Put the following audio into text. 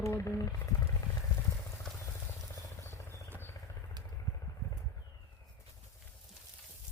Смородини.